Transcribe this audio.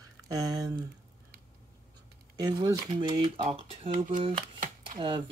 And it was made October of